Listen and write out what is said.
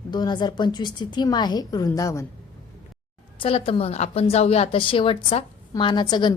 2025ची theme आहे वृंदावन. चला तर मग आपण जाऊया आता शेवटचा मानाचा गणपती.